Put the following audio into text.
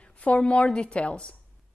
for more details.